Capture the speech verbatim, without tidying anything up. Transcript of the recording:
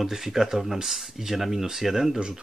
Modyfikator nam idzie na minus jeden do rzutu.